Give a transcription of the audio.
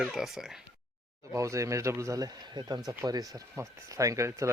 असं आहे. भाऊचं MSW झालं. हे त्यांचा परिसर मस्त. सायंकाळी चला.